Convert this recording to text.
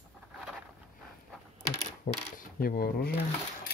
Так, вот его оружие.